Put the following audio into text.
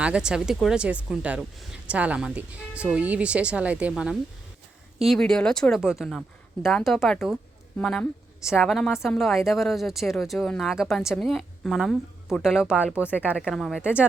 నాగ చవితి కూడా చేసుకుంటారు చాలామంది. సో ఈ విశేషాలు అయితే మనం ఈ వీడియోలో చూడబోతున్నాం. దాంతోపాటు మనం శ్రావణ మాసంలో 5వ రోజు వచ్చే రోజు నాగపంచమి మనం పుట్టలో పాలు పోసే కార్యక్రమం అయితే.